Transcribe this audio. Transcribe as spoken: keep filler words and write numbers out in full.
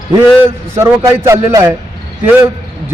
हे सर्व काही चाललेलं आहे ते.